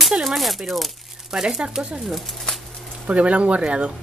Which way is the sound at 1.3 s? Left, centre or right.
Centre.